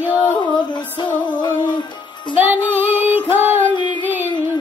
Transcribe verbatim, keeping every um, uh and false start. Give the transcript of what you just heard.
Beni kalbin.